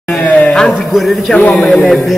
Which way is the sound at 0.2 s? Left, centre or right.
Left.